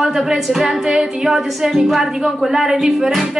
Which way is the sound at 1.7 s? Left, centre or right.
Centre.